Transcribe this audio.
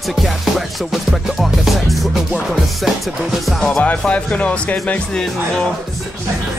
To catch wrecks, so respect the architects, putting work on the set to build this house. Oh, bei High Five könnt ihr auch Skatemax lesen, so.